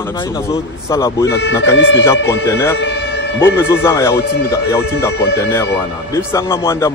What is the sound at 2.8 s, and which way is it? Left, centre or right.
Siren, left.